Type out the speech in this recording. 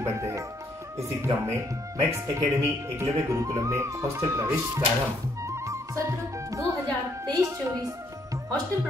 है। इसी क्रम में मैक्स एकेडमी एकलव्य गुरुकुलम में हॉस्टल प्रवेश प्रारंभ। सत्र 2023-24 हॉस्टल।